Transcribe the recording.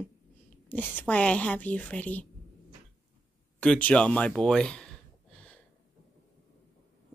This is why I have you, Freddy. Good job, my boy.